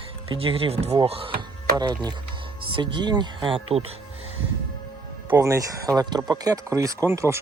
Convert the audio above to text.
Підігрів двох передніх сидінь. Тут повний електропакет, круїз-контрол.